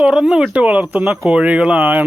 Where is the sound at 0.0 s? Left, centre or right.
Centre.